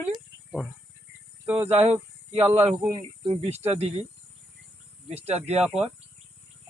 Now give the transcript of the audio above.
তো যাই হোক, কি আল্লাহর হুকুম, তুমি বিষটা দিলি। বিষটা দেওয়ার পর।